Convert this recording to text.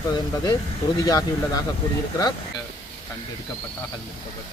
என்பது உறுதியாகியுள்ளதாக கூறியிருக்கிறார். கண்டெடுக்கப்பட்ட அகழ்ந்தெடுக்கப்பட்ட.